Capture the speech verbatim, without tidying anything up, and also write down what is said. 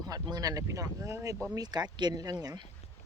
ฮอดมื้อนั้นแหละพี่น้องเอ้ยบ่มีกะเกณฑ์เรื่องหยัง